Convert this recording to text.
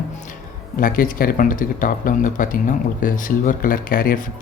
Luggage carry பண்ணுறதுக்கு டாப்பில் வந்து பார்த்திங்கன்னா உங்களுக்கு silver colour carrier fit.